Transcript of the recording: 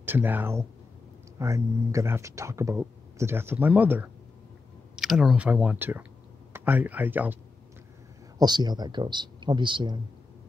To now, I'm going to have to talk about the death of my mother. I don't know if I want to. I'll see how that goes. Obviously, I'm